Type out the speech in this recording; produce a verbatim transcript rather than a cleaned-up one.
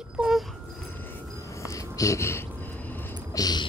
People.